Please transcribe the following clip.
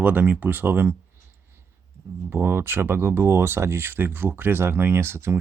Przewodem impulsowym, bo trzeba go było osadzić w tych dwóch kryzach, no i niestety.